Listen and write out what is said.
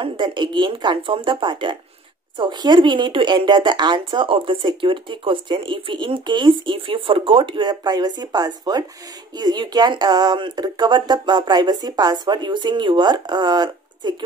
Then again confirm the pattern. So here we need to enter the answer of the security question. If in case if you forgot your privacy password, you can recover the privacy password using your security.